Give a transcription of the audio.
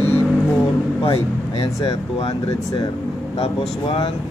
4, 5. Ayan sir, 200 sir. Tapos 1,